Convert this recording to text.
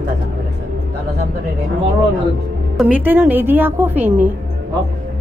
그래서 다른 사람들이 하는 거 밑에는 에디아 커피 있니? 어?